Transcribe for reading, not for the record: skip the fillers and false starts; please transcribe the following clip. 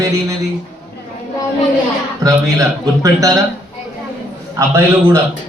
పేరు ఈమెది? ప్రమీల. గుర్తుపెడతారా? అబ్బాయిలు కూడా.